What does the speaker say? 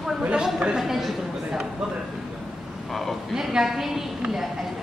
هو المتوفر ما كانش في المستوى. Okay. نرجع تاني إلى.